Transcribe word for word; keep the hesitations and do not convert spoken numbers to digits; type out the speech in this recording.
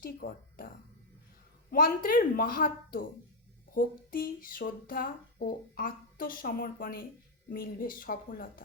সৃষ্টিকর্তা। মন্ত্রের মাহাত্ম্য: ভক্তি, শ্রদ্ধা ও আত্মসমর্পণে মিলবে সফলতা।